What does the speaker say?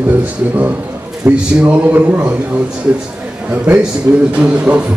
That it's gonna be seen all over the world. And basically this music comes from.